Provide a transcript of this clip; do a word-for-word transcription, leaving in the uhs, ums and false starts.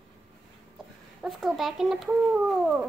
Let's go back in the pool.